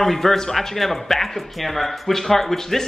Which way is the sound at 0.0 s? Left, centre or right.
Centre.